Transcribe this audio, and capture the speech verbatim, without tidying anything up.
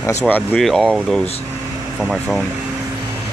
That's why I deleted all of those from my phone.